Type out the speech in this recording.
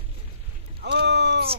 Oh.